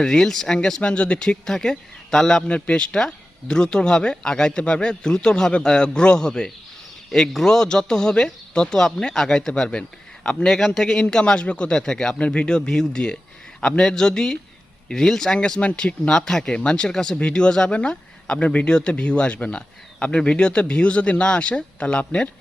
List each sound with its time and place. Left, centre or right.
0.0 s speech: centre